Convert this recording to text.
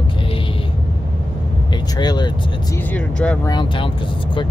A trailer. It's easier to drive around town because it's quick.